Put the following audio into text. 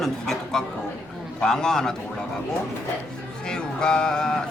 두 개 똑같고 광어 하나 더 올라가고 새우가.